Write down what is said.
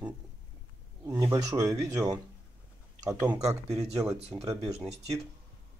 Небольшое видео о том, как переделать центробежный СТИД.